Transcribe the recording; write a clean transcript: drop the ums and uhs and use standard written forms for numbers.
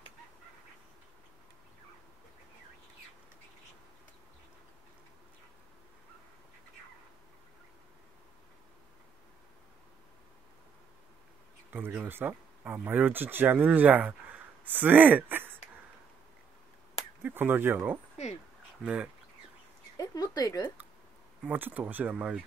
どんだけました？あ、マヨチチやねんじゃ。すえ。で、こんだけやろ？うん。ね。え、もっといる？もうちょっと欲しいな、マヨ。